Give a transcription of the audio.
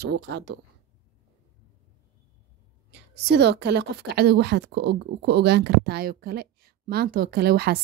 Ugu qaado. Sidoo kale qofka cadowga waxaad ku ogaan kartaayoo kale maantoo kale waxaa.